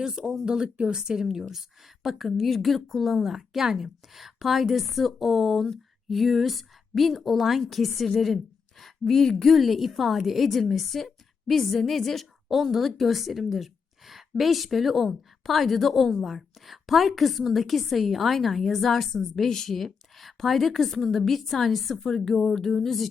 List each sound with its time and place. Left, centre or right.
0.0 s a woman's voice: centre